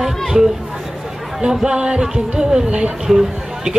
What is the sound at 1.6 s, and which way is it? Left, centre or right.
Speech, right.